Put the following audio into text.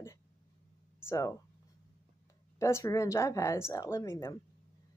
So, best revenge I've had is outliving them.